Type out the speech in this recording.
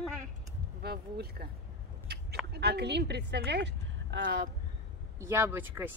Бабулька. А Клим, представляешь, яблочко.